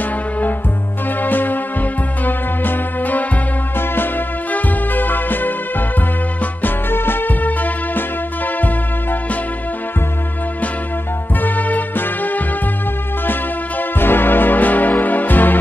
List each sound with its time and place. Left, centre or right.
1.2 s music: left
11.4 s music: left